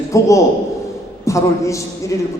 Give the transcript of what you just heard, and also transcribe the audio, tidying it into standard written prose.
보고 8월 21일부터.